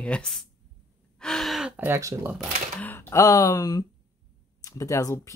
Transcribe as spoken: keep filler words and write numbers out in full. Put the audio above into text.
Is. I actually love that. Um, Bedazzled.